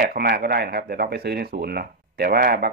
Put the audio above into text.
กเข้ามาก็ได้นะครับแต่ต้องไปซื้อในศูนย์เนาะแต่ว่าบาง